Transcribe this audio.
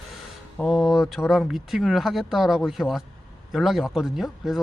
저랑 미팅을 하겠다라고 이렇게 연락이 왔거든요. 그래서.